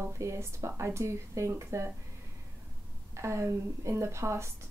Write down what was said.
Healthiest, but I do think that in the past